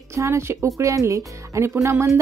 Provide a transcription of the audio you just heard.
छान अशी उकळी आणली आणि पुन्हा मंद.